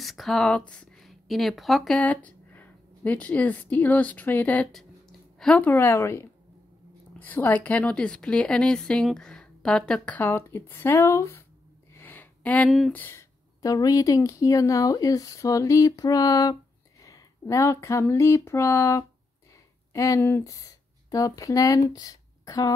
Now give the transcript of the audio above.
Cards in a pocket, which is the illustrated herbarary. So I cannot display anything but the card itself. And the reading here now is for Libra. Welcome, Libra. And the plant card.